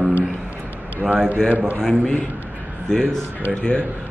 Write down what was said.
Right there behind me, this right here.